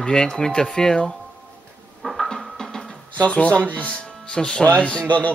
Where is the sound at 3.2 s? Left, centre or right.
Left.